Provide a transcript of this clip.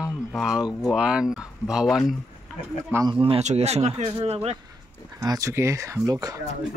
भगवान भवन मांगपुंग में आ चुके हैं हम लोग।